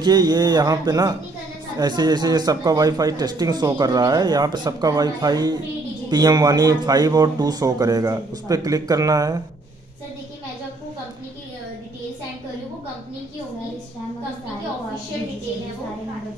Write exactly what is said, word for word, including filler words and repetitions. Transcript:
देखिए ये यहाँ पे ना ऐसे जैसे ये सबका wifi testing show कर रहा है, यहाँ पे सबका wifi P M one E five और टू शो करेगा, उस पर क्लिक करना है। सर देखिए, मैं जो आपको कंपनी की डिटेल सेंड कर रही हूँ वो कंपनी की होगी, कंपनी की ऑफिशियल डिटेल है वो।